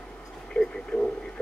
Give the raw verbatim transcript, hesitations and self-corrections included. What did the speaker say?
K P two.